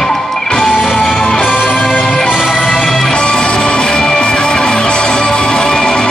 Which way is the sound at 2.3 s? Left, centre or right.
Centre.